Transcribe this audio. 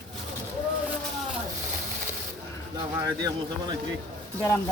দিয়ে মশলা বানাইছি।